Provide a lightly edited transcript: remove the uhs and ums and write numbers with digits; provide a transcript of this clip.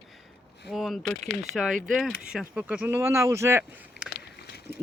Он до кінця йде. Зараз покажу. Ну, вона вже.